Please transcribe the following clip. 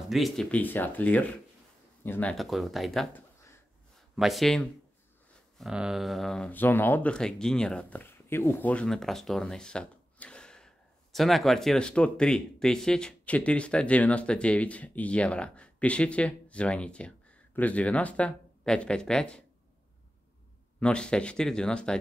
250 лир. Не знаю, такой вот айдат. Бассейн, зона отдыха, генератор и ухоженный просторный сад. Цена квартиры 103 499 евро. Пишите, звоните. Плюс 90 555 064 91.